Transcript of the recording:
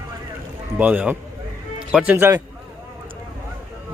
బాగుంది. పరిచయం స్వామి.